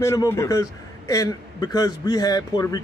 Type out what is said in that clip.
Minimum because we had Puerto Rican.